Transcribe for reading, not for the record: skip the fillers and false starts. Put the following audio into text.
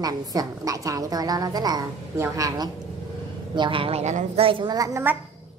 Làm xưởng đại trà như tôi nó rất là nhiều hàng ấy, nhiều hàng này nó rơi xuống nó lẫn nó mất.